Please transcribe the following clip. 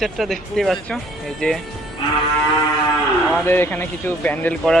দেখতেই পাচ্ছ, এই যে আমাদের এখানে কিছু প্যান্ডেল করা।